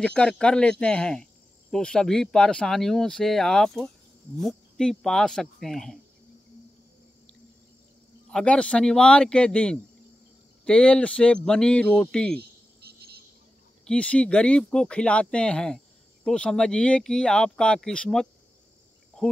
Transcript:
कर लेते हैं तो सभी परेशानियों से आप मुक्ति पा सकते हैं। अगर शनिवार के दिन तेल से बनी रोटी किसी गरीब को खिलाते हैं तो समझिए कि आपका किस्मत।